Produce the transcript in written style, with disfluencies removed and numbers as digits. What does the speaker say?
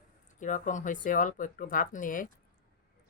কীরকম হয়েছে অল্প একটু ভাত নিয়ে।